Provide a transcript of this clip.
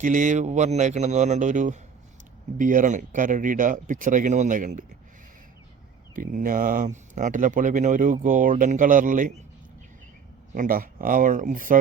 പറഞ്ഞേക്കണമെന്ന് പറഞ്ഞിട്ട് ഒരു ബിയറാണ്, കരടിയുടെ പിക്ചറൊക്കെയാണ് വന്നേക്കുന്നത്. പിന്നെ നാട്ടിലെ പോലെ പിന്നെ ഒരു ഗോൾഡൻ കളറിൽ കണ്ട ആ.